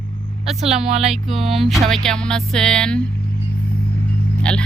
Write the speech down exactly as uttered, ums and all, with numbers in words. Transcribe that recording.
আসসালামু আলাইকুম, সবাই কেমন আছেন?